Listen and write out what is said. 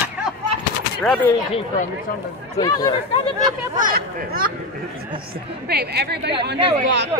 Grab anything from something to drink here. Babe, everybody on this block.